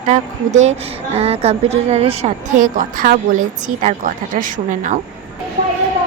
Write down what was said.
একটা খুদে কম্পিটিটরের সাথে কথা বলেছি, তার কথাটা শুনে নাও।